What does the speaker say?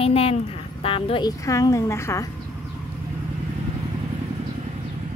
แน่นค่ะตามด้วยอีกข้างหนึ่งนะคะ